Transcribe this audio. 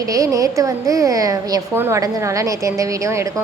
நேற்று வந்து என் ஃபோன் உடஞ்சனால நேற்று எந்த வீடியோ எடுக்க.